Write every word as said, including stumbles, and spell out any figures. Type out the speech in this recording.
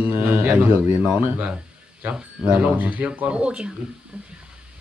ảnh hưởng gì nó nữa. Vâng. Cháu. Vâng, vâng. Con.